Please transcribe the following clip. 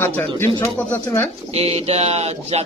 আচ্ছা, ডিম সহ কত যাচ্ছে ভাই? এটা?